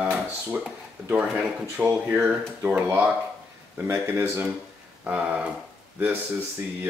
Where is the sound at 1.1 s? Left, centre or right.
Centre.